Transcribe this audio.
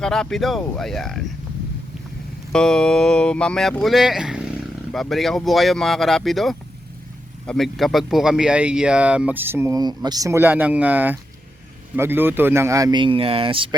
Karapido. Ayan. So, mamaya po uli. Babalikan ko po kayo, mga karapido. Kapag po kami ay magsisimula ng magluto ng aming